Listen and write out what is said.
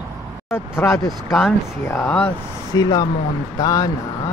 Tradescantia sillamontana.